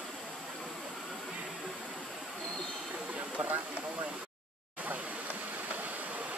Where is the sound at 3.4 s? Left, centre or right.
Right.